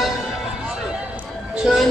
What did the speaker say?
春。